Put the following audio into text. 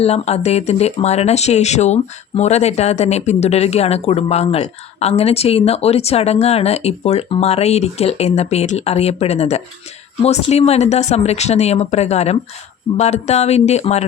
എല്ലാം അദ്ദേഹത്തിന്റെ മരണശേഷവും മുറ തെറ്റാതെ തന്നെ പിന്തുടരുകയാണ് കുടുംബാംഗങ്ങൾ. അങ്ങനെ ചെയ്യുന്ന ഒരു ചടങ്ങാണ് ഇപ്പോൾ മറയിരിക്കൽ എന്ന പേരിൽ അറിയപ്പെടുന്നത്. മുസ്ലിം വനിതാ സംരക്ഷണ നിയമപ്രകാരം ഭർത്താവിന്റെ